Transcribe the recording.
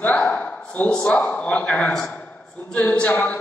The source of all energy. সূর্য হচ্ছে আমাদের।